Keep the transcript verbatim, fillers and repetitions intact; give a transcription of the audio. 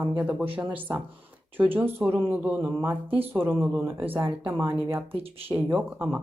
ya da boşanırsam çocuğun sorumluluğunu, maddi sorumluluğunu, özellikle maneviyatta hiçbir şey yok ama.